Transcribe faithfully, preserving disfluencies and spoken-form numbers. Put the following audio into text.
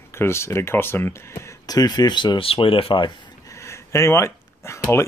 because it'd cost them two-fifths of sweet F A. Anyway, I'll let